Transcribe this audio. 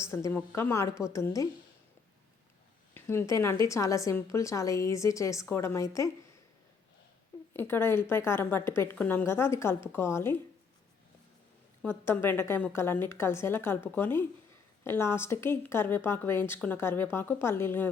వస్తుంది, ముక్క మాడిపోతుంది. ఇంతేనండి, చాలా సింపుల్, చాలా ఈజీ చేసుకోవడం అయితే. ఇక్కడ ఎల్లిపాయ కారం బట్టి పెట్టుకున్నాం కదా, అది కలుపుకోవాలి. మొత్తం బెండకాయ ముక్కలన్నిటి కలిసేలా కలుపుకొని లాస్ట్కి కరివేపాకు, వేయించుకున్న కరివేపాకు, పల్లీలు.